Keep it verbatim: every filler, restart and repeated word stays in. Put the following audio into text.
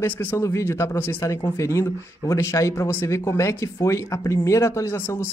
Descrição do vídeo, tá? Pra vocês estarem conferindo. Eu vou deixar aí pra você ver como é que foi a primeira atualização do